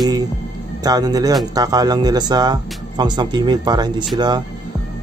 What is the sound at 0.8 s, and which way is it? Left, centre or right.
Speech, centre.